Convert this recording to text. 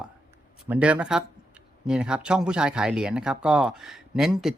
เหมือนเดิมนะครับ นี่นะครับ ช่องผู้ชายขายเหรียญนะครับ ก็เน้นติด